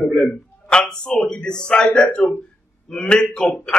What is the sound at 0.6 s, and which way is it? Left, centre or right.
A man's voice, centre.